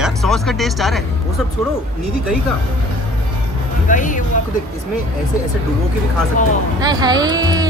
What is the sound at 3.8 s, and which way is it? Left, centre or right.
Speech, left.